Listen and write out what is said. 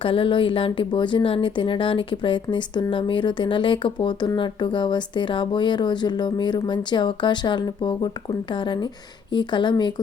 కలలో ఇలాంటి భోజనాన్ని తినడానికి ప్రయత్నిస్తున్న మీరు తినలేకపోతున్నట్టుగా వస్తే రాబోయే రోజుల్లో మీరు మంచి అవకాశాలను పోగొట్టుకుంటారని ఈ కల మీకు.